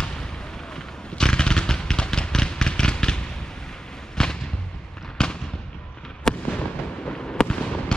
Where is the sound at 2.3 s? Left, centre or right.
Left.